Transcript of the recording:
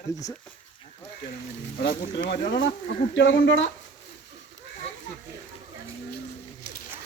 എടാ, കുട്ടികളെ മാറ്റാടാ, ആ കുട്ടികളെ കൊണ്ടോടാ.